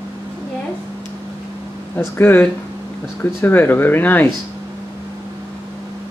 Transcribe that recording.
Yes. That's good. That's good, Severo. Very nice.